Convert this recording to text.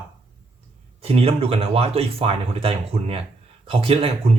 ทีนี้เรามาดูกันนะว่าตัวอีกฝ่ายในคนในใจของคุณเนี่ยเขาคิดอะไรกับคุณ